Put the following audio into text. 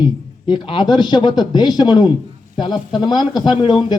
एक आदर्शवत देश म्हणून त्याला सन्मान कसा मिळवून देता.